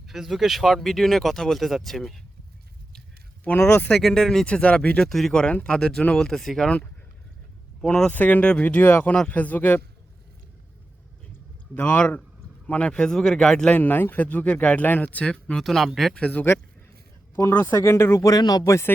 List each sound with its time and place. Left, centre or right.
0.0 s speech: centre
3.4 s speech: left
3.9 s speech: centre
5.0 s speech: centre
7.9 s speech: centre
8.1 s speech: left
9.1 s speech: centre
11.7 s speech: centre
13.7 s speech: left
15.6 s speech: centre
16.2 s speech: centre; by 18.6 s left
18.6 s speech: left